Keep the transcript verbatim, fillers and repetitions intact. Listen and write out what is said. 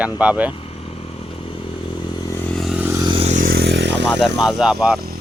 পাবে। আমাদের মাঝে আবার।